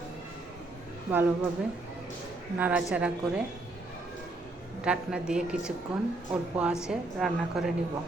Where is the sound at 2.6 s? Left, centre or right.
Centre.